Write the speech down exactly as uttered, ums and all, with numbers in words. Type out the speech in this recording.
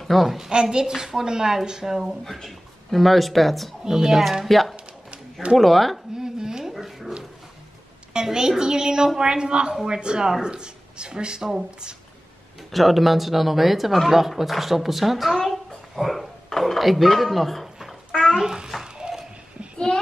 Oh. En dit is voor de muis zo. De muispad, noem je Ja. dat. Ja. Cool hoor. Mm-hmm. En weten jullie nog waar het wachtwoord zat? Het is verstopt. Zouden de mensen dan nog weten waar het wachtwoord verstopt zat? Ik weet het nog.